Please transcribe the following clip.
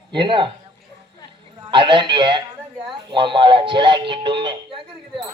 என்ன? அதாண்டிய உங்க அம்மால சிலாக்கி டும்மு. எங்க இருக்குது?